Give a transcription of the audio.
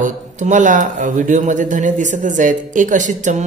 तुम्हाला व्हिडिओमध्ये धने दिसतच आहेत. एक अशी चम्मच.